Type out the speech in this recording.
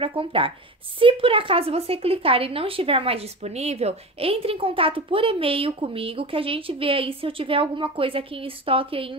para comprar. Se por acaso você clicar e não estiver mais disponível, entre em contato por e-mail comigo, que a gente vê aí se eu tiver alguma coisa aqui em estoque ainda.